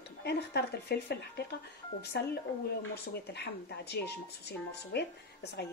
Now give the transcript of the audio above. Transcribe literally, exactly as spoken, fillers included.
أنا اخترت الفلفل الحقيقة وبصل ومرسوات اللحم تاع دجاج مقصوصين مرسوات صغيرين.